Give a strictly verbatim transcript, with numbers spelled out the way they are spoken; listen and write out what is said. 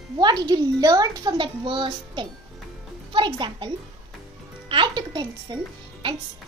What did you learn from that worst thing? For example, I took a pencil and